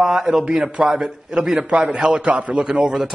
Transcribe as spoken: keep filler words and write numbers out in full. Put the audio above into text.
It'll be in a private, it'll be in a private helicopter looking over the top.